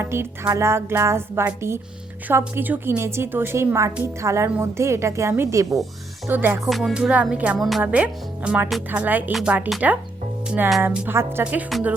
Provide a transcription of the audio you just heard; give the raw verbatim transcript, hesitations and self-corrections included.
মাটির থালা, গ্লাস, বাটি সব কিছু কিনেছি, তো সেই মাটির থালার মধ্যে এটাকে আমি দেব। তো দেখো বন্ধুরা, আমি কেমনভাবে মাটির থালায় এই বাটিটা ভাতটাকে সুন্দর।